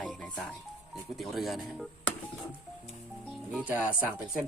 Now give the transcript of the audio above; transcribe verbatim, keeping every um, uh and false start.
ในสายในก๋วยเตี๋ยวเรือนะฮะ อันนี้จะสั่งเป็นเส้น